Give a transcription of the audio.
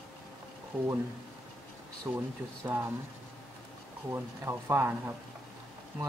คูณ 0.3 คูณอัลฟานะครับ เมื่อ